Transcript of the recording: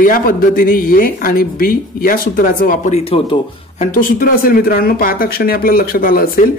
या पद्धतीने ए आणि बी या सूत्राचा वापर इथे होतो आणि तो सूत्र असेल मित्रांनो, पाहता क्षणी आपल्या लक्षात आलं असेल.